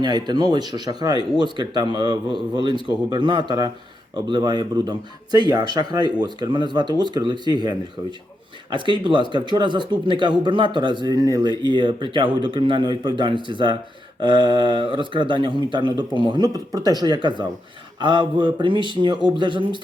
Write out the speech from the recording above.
Розганяєте новость, що шахрай Оскар там волинського губернатора обливає брудом. Це я, шахрай Оскар. Мене звати Оскар Олексій Генріхович. А скажіть, будь ласка, вчора заступника губернатора звільнили і притягують до кримінальної відповідальності за розкрадання гуманітарної допомоги. Ну, про те, що я казав. А в приміщенні облдержадміністрації